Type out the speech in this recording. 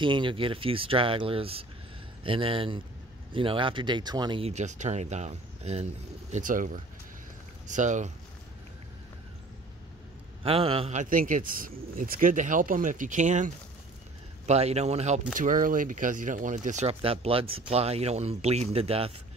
You'll get a few stragglers, and then, you know, after day 20, you just turn it down and it's over. So I don't know. I think it's good to help them if you can, but you don't want to help them too early because you don't want to disrupt that blood supply. You don't want them bleeding to death.